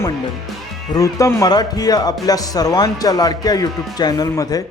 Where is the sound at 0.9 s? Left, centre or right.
Left.